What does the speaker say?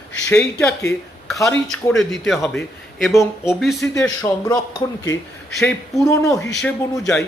সেইটাকে খারিজ করে দিতে হবে এবং ওবিসিদের সংরক্ষণকে সেই পুরনো হিসেব অনুযায়ী।